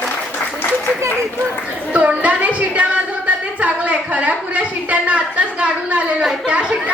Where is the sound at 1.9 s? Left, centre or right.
Right.